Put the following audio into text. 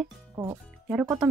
こうやること。